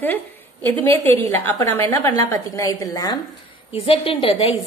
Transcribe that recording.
எதுவுமே தெரியல. அப்ப நம்ம என்ன பண்ணலாம் பாத்தீங்கன்னா, இதுல இசட்ன்றதை.